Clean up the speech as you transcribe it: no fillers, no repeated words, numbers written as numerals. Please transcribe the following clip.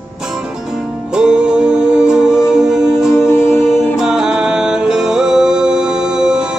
Oh, my love.